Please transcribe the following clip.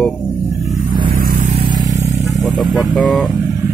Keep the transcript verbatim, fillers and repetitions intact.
Foto-foto.